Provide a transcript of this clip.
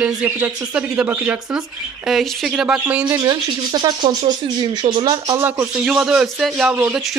Yapacaksınız. Tabii ki de bakacaksınız. Hiçbir şekilde bakmayın demiyorum. Çünkü bu sefer kontrolsüz büyümüş olurlar. Allah korusun yuvada ölse yavru orada çürür.